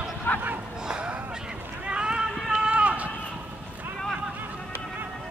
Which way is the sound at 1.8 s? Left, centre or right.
Centre.